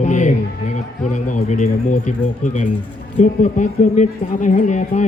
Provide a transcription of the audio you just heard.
เองนะครับ ผู้นั่งเว้าอยู่นี่ก็หมู่ 16 คือกัน จบเปิดปากจบมิดตามไปหันแหล่ไป